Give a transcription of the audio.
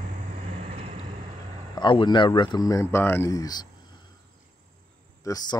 I would not recommend buying these. There's some.